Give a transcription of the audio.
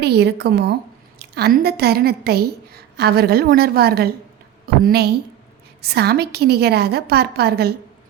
இருக்குமோ அந்த தருணத்தை அவர்கள் உணர்வார்கள். உன்னை சாமிக்கு நிகராக பார்ப்பார்கள்.